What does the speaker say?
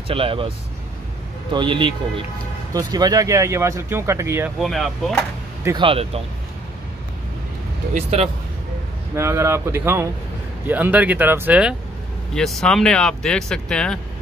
चला है बस, तो ये लीक हो गई। तो उसकी वजह क्या है, ये वाशल क्यों कट गई है, वो मैं आपको दिखा देता हूँ। तो इस तरफ मैं अगर आपको दिखाऊं, ये अंदर की तरफ से ये सामने आप देख सकते हैं।